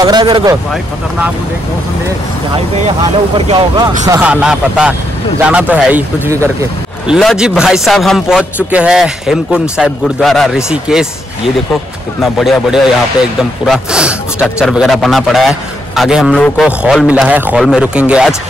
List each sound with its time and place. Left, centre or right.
0.0 s speech: centre
3.3 s a man's voice: centre